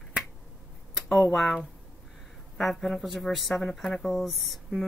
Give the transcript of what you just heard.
Oh, wow. Five of Pentacles reverse, Seven of Pentacles, Moon.